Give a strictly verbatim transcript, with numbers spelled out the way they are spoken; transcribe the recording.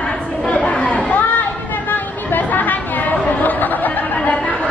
Wah, ini memang ini basahan ya.